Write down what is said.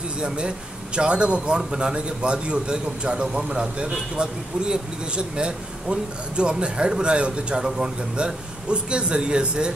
चीज़ें हमें chart of account बनाने के बाद ही होता है कि हम chart of account बनाते हैं, तो उसके बाद फिर पूरी एप्लीकेशन में उन जो हमने हेड बनाए होते हैं chart of account के अंदर, उसके ज़रिए से।